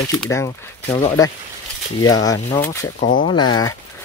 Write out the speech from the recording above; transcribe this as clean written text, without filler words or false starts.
Anh chị đang theo dõi đây thì nó sẽ có là.